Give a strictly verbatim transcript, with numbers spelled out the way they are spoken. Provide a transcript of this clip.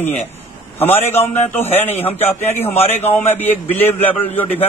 नहीं है। हमारे गांव में तो है नहीं। हम चाहते हैं कि हमारे गांव में भी एक विलेज लेवल जो डिफेंस।